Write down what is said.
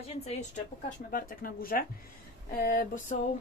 Łazience jeszcze pokażmy, Bartek, na górze, bo są.